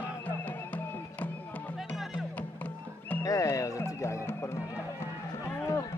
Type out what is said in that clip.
Tujyanye gukora noneho.